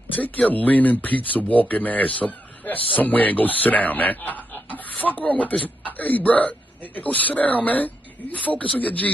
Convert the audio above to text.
Take your leaning pizza walking ass up somewhere and go sit down, man. Fuck wrong with this? Hey, bruh, go sit down, man. You focus on your G.